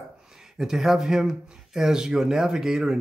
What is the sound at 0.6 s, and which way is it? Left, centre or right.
Speech, centre.